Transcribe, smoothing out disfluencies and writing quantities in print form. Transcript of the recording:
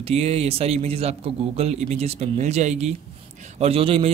होती है। ये सारी इमेजेस आपको गूगल इमेजेस पे मिल जाएगी और जो जो इमेजेस।